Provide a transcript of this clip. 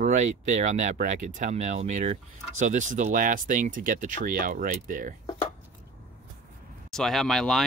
Right there on that bracket, 10 millimeter. So this is the last thing to get the tree out right there. So I have my line.